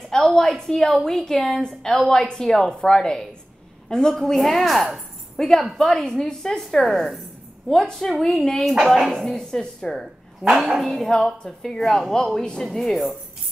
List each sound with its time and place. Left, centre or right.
0.1 s a woman's voice: centre
4.2 s a woman's voice: centre
6.6 s a woman's voice: centre
8.7 s speech: centre
9.1 s a woman's voice: centre
12.7 s speech: centre